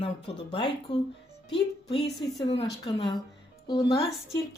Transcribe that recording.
Нам вподобайку, підписуйся на наш канал. У нас тільки.